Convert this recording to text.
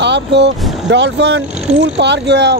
आपको dolphin pool park जो है।